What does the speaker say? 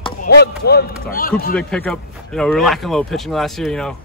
One, one. Sorry, Coop's a big pickup. You know, we were lacking a little pitching last year, you know.